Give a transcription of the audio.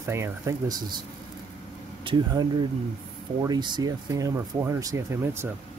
Fan. I think this is 240 CFM or 400 CFM. It's a